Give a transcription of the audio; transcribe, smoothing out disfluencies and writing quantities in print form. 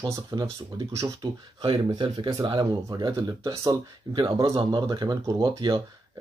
واثق في نفسه. وديكوا شفتوا خير مثال في كاس العالم والمفاجآت اللي بتحصل، يمكن أبرزها النهارده كمان كرواتيا.